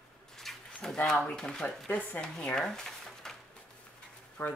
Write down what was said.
So now we can put this in here for